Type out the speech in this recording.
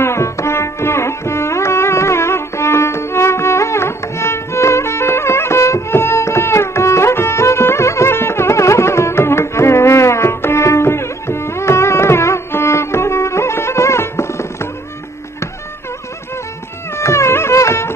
(no speech)